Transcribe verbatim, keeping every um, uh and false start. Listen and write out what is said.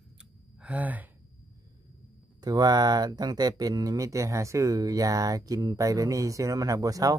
เฮ้ย ถือว่าตั้งแต่เป็นนี่มีแต่หาซื้อยากินไปแบบนี้ซื่อเนาะมันหักบ่เซา